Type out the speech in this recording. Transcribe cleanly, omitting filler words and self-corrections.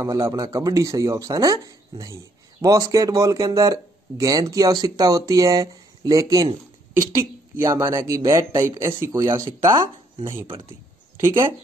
मतलब अपना कबड्डी सही ऑप्शन नहीं है। बास्केटबॉल के अंदर गेंद की आवश्यकता होती है, लेकिन स्टिक या माना कि बैट टाइप ऐसी कोई आवश्यकता नहीं पड़ती, ठीक है।